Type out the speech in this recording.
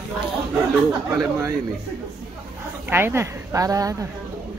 Loko pala mga yun eh. Kain na, para ano.